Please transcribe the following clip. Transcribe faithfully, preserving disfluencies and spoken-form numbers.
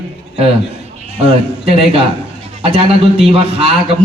เออ เออจังไดกะอาจารย์นักดนตรีว่าขากับ